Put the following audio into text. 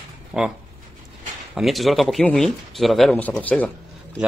Ó. A minha tesoura tá um pouquinho ruim. Tesoura velha, vou mostrar pra vocês, ó. Já.